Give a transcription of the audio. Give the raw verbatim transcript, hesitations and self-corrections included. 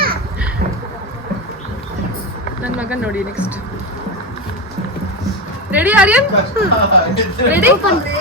ನನ್ನ ಮಗನ್ ನೋಡಿ next. Ready Aryan? Ready?